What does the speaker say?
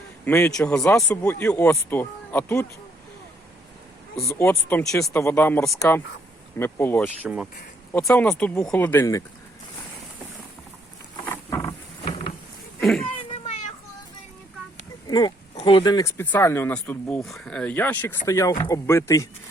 Миючого засобу і оцту. А тут з оцтом чиста вода морська ми полощимо. Оце у нас тут був холодильник. Немає холодильника. Ну, холодильник спеціальний у нас тут був, ящик стояв оббитий.